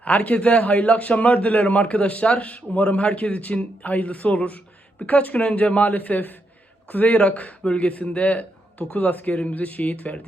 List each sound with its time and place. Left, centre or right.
0.0 s a man's voice: left